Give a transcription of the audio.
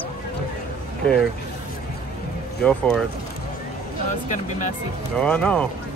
Okay, go for it. Oh, it's going to be messy. Oh, I know.